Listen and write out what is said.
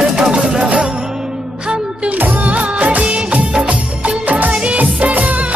हम न हम। हम तुम्हारे हैं, तुम्हारे सनम।